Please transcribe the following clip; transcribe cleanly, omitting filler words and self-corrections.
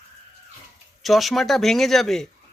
চশমাটা ভেঙে যাবে।